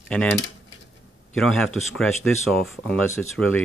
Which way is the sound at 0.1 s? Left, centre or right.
Centre.